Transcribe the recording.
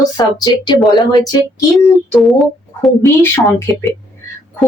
সাবজেক্টে বলা হয়েছে, কিন্তু খুবই সংক্ষেপে।